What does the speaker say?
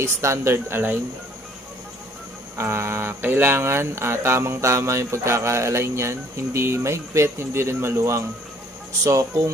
Standard align. Kailangan tamang-tama yung pagkaka-align niyan, hindi mahigpit, hindi rin maluwang. So kung